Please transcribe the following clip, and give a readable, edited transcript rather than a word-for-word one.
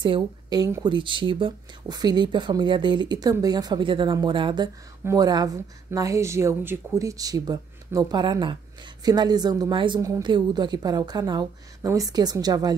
Em Curitiba. O Felipe, a família dele e também a família da namorada moravam na região de Curitiba, no Paraná. Finalizando mais um conteúdo aqui para o canal, não esqueçam de avaliar.